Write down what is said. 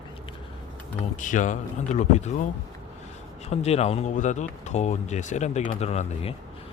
기아 핸들 높이도 현재 나오는 것보다도 더 이제 세련되게 만들어 놨네 이게.